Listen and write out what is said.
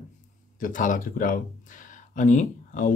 त्यो थाहा भएकै कुरा हो। अनि।